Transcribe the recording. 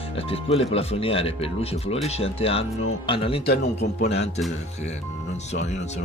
È che quelle plafoniere per luce fluorescente hanno all'interno un componente che non so, io non sono